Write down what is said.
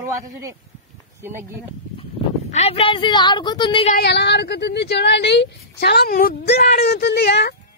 Hi friends, ఇది ఆడుకుంటుంది ఎలా ఆడుకుంటుంది చూడండి, చాలా ముద్దుగా ఆడుకుంటుంది.